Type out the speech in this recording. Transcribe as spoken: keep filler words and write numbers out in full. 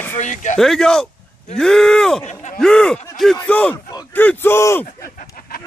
There you go. Yeah! Yeah! Get some! Get some!